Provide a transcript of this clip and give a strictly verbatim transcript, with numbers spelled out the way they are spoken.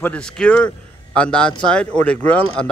Put the skewer on that side or the grill on.